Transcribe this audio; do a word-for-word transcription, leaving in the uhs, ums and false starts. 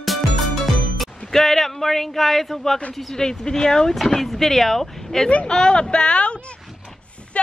Good morning, guys. Welcome to today's video. Today's video is all about